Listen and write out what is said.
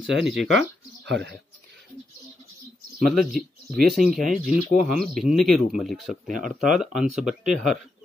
है, नीचे का हर है। मतलब वे संख्याएं जिनको हम भिन्न के रूप में लिख सकते हैं, अर्थात अंश बट्टे हर।